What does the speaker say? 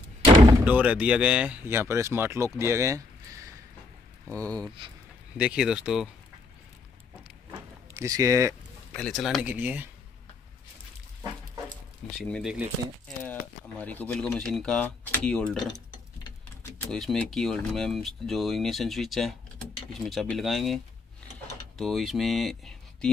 Door है दिया गया है, यहाँ पर स्मार्ट लॉक दिया गया है। और देखिए दोस्तों, जिसके पहले चलाने के लिए मशीन में देख लेते हैं हमारी कोबेलको मशीन का की होल्डर। तो इसमें की होल्डर में हम जो इग्निशन स्विच है इसमें चाबी लगाएंगे तो इसमें।